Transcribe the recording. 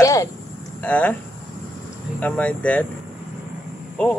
Dead? Ah? Am I dead? Oo.